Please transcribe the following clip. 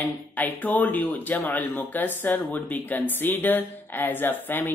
And I told you Jama' al-Mukassar would be considered as a